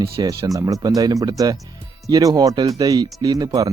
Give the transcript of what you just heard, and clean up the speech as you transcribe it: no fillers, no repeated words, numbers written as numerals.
ശേഷം നമ്മളിപ്പോൾ എന്തായാലും ഇവിടുത്തെ ഈ ഒരു ഹോട്ടലിലത്തെ ഇഡ്ഡലി എന്ന് പറഞ്ഞു.